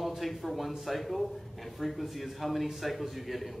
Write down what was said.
It'll take for one cycle, and frequency is how many cycles you get in